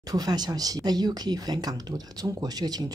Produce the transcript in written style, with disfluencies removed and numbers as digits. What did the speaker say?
突发消息，在 UK 返港多的中国社群。